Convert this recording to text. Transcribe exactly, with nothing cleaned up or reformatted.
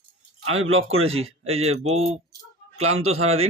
আমি ব্লগ করেছি, এই যে বউ ক্লান্ত সারাদিন।